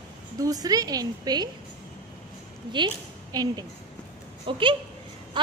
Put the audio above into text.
दूसरे एंड पे ये एंडिंग। ओके।